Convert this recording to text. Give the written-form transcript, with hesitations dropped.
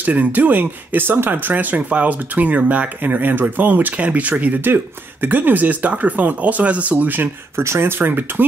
In doing is sometimes transferring files between your Mac and your Android phone, which can be tricky to do. The good news is Dr. Fone also has a solution for transferring between